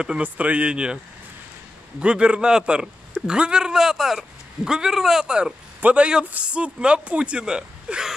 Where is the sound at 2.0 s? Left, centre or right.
Centre.